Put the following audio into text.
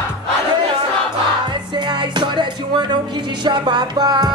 Essa é a história de um anão que deschavava.